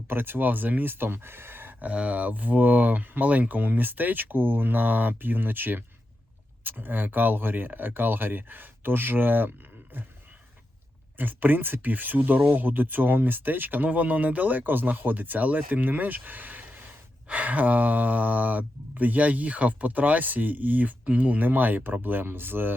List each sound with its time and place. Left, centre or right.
0.1 s speech: right
1.9 s speech: right
11.2 s speech: right